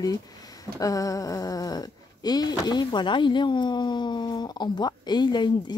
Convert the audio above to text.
Et voilà, il est en bois et il